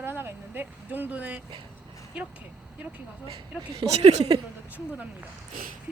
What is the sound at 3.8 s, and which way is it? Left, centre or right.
Speech, right.